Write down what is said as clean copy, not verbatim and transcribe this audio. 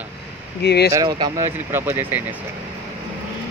గీ waste. సరే, ఒక అమ్మాయి వచ్చి నీకు ప్రపోజ్ చేస్తే ఏం చేస్తారు?